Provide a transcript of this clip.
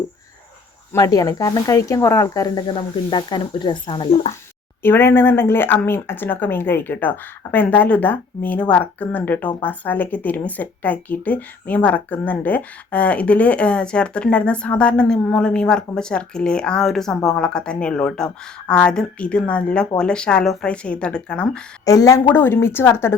മടിയാണ്. കാരണം കഴിക്കാൻ കുറേ ആൾക്കാരുണ്ടെങ്കിൽ നമുക്ക് ഉണ്ടാക്കാനും ഒരു രസമാണല്ലോ. ഇവിടെ ഉണ്ടെന്നുണ്ടെങ്കിൽ അമ്മയും അച്ഛനൊക്കെ മീൻ കഴിക്കും കേട്ടോ. അപ്പോൾ എന്തായാലും ഇതാ മീൻ വറക്കുന്നുണ്ട് കേട്ടോ. മസാലയ്ക്ക് തിരുമ്മി സെറ്റാക്കിയിട്ട് മീൻ വറക്കുന്നുണ്ട്. ഇതിൽ ചേർത്തിട്ടുണ്ടായിരുന്ന സാധാരണ നമ്മൾ മീൻ വറക്കുമ്പോൾ ചേർക്കില്ലേ ആ ഒരു സംഭവങ്ങളൊക്കെ തന്നെയുള്ളൂ കേട്ടോ. ആദ്യം ഇത് നല്ല പോലെ ഷാലോ ഫ്രൈ ചെയ്തെടുക്കണം. എല്ലാം കൂടെ ഒരുമിച്ച് വറുത്തെടുക്കും.